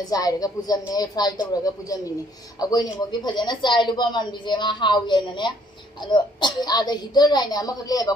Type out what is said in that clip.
ꯆꯥꯏꯔꯒ ꯄꯨꯖꯝꯃꯦ, ꯐ꯭ꯔꯥꯏ ꯇꯧꯔꯒ ꯄꯨꯖꯝꯃꯤꯅꯤ꯫ ꯑꯩꯈꯣꯏ ꯅꯦꯝꯕꯣꯛꯇꯤ ꯐꯖꯅ ꯆꯥꯏ ꯂꯨꯄꯥ ꯃꯥꯟꯕꯤꯁꯦ, ꯃꯥ ꯍꯥꯎꯋꯦꯅꯅꯦ꯫ ꯑꯗꯣ ꯑꯥꯗ ꯍꯤꯇꯔ ꯍꯥꯏꯅ ꯑꯃꯈꯛ ꯂꯩꯌꯦꯕ꯫